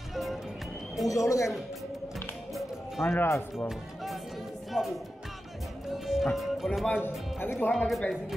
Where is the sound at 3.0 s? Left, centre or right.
Left.